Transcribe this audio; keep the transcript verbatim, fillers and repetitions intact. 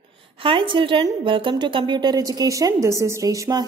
Hi children, welcome to Computer Education. This is Reshma.